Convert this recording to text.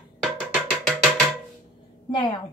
Now,